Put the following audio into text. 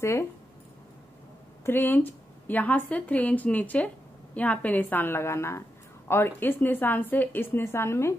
से 3 इंच, यहाँ से 3 इंच नीचे यहाँ पे निशान लगाना है और इस निशान से इस निशान में।